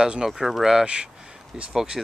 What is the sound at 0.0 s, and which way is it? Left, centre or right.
Speech, centre.